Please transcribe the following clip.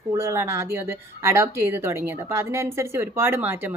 സ്കൂളുകളാണ് ആദ്യം അത് അഡോപ്റ്റ് ചെയ്ത് തുടങ്ങിയത്. അപ്പോൾ അതിനനുസരിച്ച് ഒരുപാട് മാറ്റം.